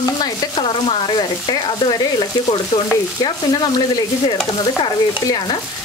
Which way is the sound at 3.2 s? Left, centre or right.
Left.